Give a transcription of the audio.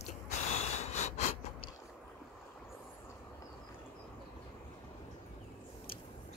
(no speech)